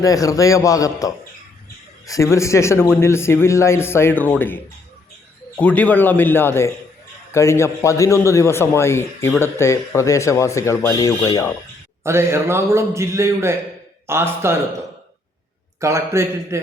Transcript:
ഹൃദയഭാഗത്ത് സിവിൽ സ്റ്റേഷന് മുന്നിൽ civil line side റോഡിൽ കുടിവെള്ളമില്ലാതെ കഴിഞ്ഞ 11 ദിവസമായി ഇവിടുത്തെ പ്രദേശവാസികൾ വലയുകയാണ്. അതെ, എറണാകുളം ജില്ലയുടെ ആസ്ഥാനത്ത് കളക്ട്രേറ്റിന്റെ.